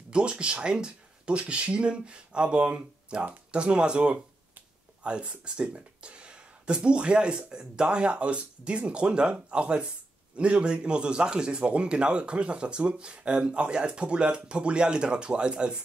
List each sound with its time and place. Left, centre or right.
0.1 s speech: right